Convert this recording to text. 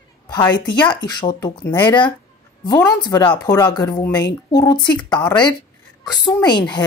Փայտյա իշոտուկները, որոնց վրա փորագրվում էին ուռուցիկ տառեր, քսում էին։